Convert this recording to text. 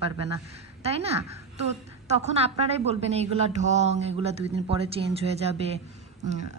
পারবে না, তাই না? তো তখন আপনারাই বলবেন এইগুলা ঢং, এগুলা 2 দিন পরে চেঞ্জ হয়ে যাবে।